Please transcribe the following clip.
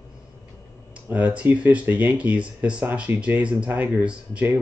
T-Fish, the Yankees. Hisashi, Jays and Tigers. J.